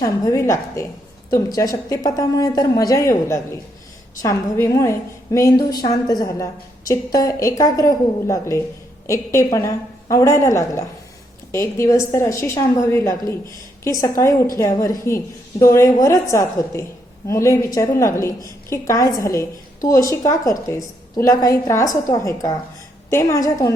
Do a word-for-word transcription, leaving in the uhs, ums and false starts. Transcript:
शांभवी लागते. तुमच्या शक्तिपातामुळे तर मजा येऊ लागली. शांभवीमुळे मेंदू शांत झाला, चित्त एकाग्र होऊ लागले, एकटेपणा आवडायला लागला. एक दिवस तर अशी शांभवी लागली की सकाळी उठल्यावरही डोळे वरच जात होते. मुले विचारू लागली की काय झाले, तू अशी का करतेस, तुला काही त्रास होतो आहे का? ते माझ्या तोंडात.